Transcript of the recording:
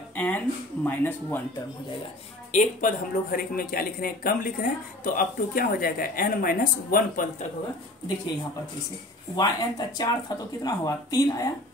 n minus 1 term हो जाएगा। एक पद हम लोग हर एक में क्या लिख रहे हैं, कम लिख रहे हैं, तो अप टू क्या हो जाएगा, n minus 1 पद तक होगा। देखिए यहाँ पर कैसे yn था 4 था तो कितना हुआ, 3 आया।